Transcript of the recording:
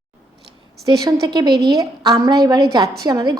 Station থেকে বেরিয়ে আমরা এবারে যাচ্ছি আমাদের।